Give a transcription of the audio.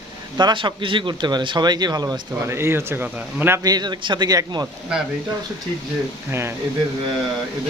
তারা সবকিছুই করতে পারে, সবাইকে ভালোবাসতে পারে, এই হচ্ছে কথা। মানে আপনি এটার সাথে কি একমত? না, এটা অবশ্য ঠিক যে হ্যাঁ। এদের।